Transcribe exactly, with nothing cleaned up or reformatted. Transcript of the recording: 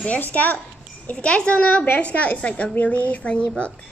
Bear Scout. If you guys don't know, Bear Scout is like a really funny book.